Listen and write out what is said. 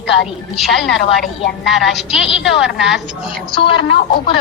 अधिकारी विशाल नरवाडे यांना राष्ट्रीय ई गव्हर्नन्स सुवर्ण.